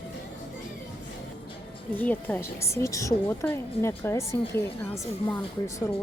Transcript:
Є теж світшоти, м'якесенькі, з обманкою.